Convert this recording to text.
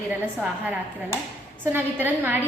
ಇರಲ್ಲ, ಸೊ ಆಹಾರ ಹಾಕಿರಲ್ಲ. ಸೊ ನಾವು ಈ ಥರದ್ದು ಮಾಡಿ.